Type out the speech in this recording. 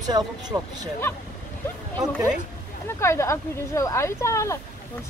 Zelf op slot te zetten. Ja, Oké. En dan kan je de accu er zo uithalen. Want